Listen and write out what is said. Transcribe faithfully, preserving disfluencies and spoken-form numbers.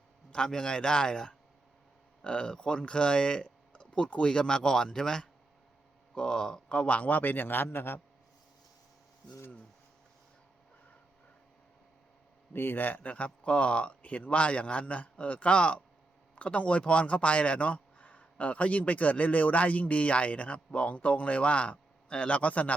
ทำยังไงได้ล่ะ เออคนเคยพูดคุยกันมาก่อนใช่ไหม ก็ก็หวังว่าเป็นอย่างนั้นนะครับ อืม นี่แหละนะครับ ก็เห็นว่าอย่างนั้นนะเออก็ ก็ต้องอวยพรเข้าไปแหละเนาะ เออเขายิ่งไปเกิดเร็วๆได้ยิ่งดีใหญ่นะครับ บอกตรงเลยว่าเออเราก็สนับ